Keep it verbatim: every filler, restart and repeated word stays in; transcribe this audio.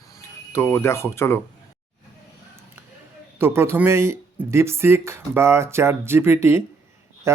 তো দেখো, চলো। তো প্রথমেই ডিপসিক বা চ্যাট জিপিটি।